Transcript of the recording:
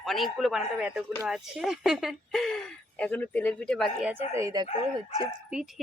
অনেকগুলো বানাতে হবে, এতগুলো আছে, এখনো তেলের পিঠে বাকি আছে। তো এই দেখো হচ্ছে পিঠে।